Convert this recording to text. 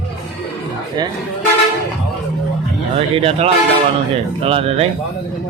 હે, હવે સીધા તળાવ જવાનું છે. તળાવે રહી.